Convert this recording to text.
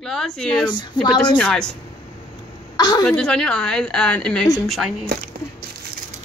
Gloss you. Nice You put this in your eyes. Put this on your eyes and it makes them shiny.